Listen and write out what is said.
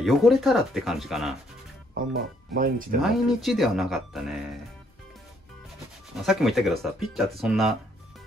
汚れたらって感じかな。あんま毎日ではなく。毎日ではなかったね。さっきも言ったけどさ、ピッチャーってそんな。